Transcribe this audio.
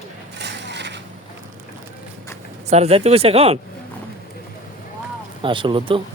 Sir যাইতে কইছে এখন? আসলে তো।